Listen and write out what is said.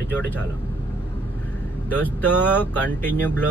જોડે ચાલો દોસ્તો, કન્ટિન્યુ બ્લોગ.